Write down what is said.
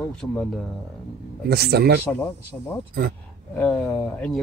ثم نستمر. صلاة. عين.